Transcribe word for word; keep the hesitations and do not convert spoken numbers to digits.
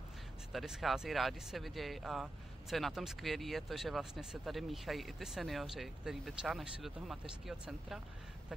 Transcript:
Se tady schází, rádi se vidějí a co je na tom skvělé, je to, že vlastně se tady míchají i ty senioři, kteří by třeba nešli do toho mateřského centra, tak.